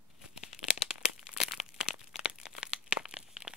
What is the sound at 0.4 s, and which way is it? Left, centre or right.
Crumpling, left.